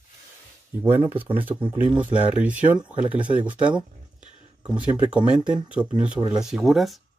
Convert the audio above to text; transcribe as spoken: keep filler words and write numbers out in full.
Y bueno, pues con esto concluimos la revisión. Ojalá que les haya gustado. Como siempre, comenten su opinión sobre las figuras.